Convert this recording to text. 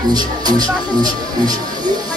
Push, push, push, push.